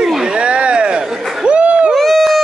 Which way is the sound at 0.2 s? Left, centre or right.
Right.